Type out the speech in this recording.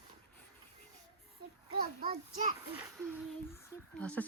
Ça,